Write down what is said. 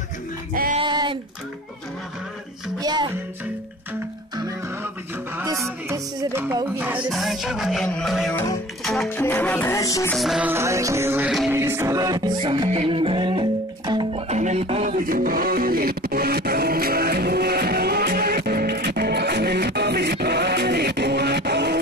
Yeah. This is a bit bogey now. This not clear.